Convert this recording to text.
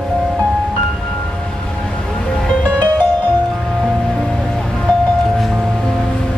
(no speech)